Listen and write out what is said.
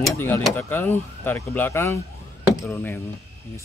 Tinggal ditekan, tarik ke belakang, turunin. Ini.